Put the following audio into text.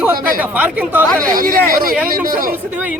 ಹೋಗ್ತಾ ಇದೆ, ಪಾರ್ಕಿಂಗ್ ತಗೋತಾರೆ. 2 ನಿಮಿಷ ನಿಲ್ಸಿದೀವಿ.